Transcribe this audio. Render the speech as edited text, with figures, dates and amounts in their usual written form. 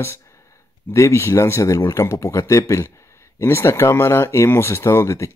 De vigilancia del volcán Popocatépetl. En esta cámara hemos estado detectando.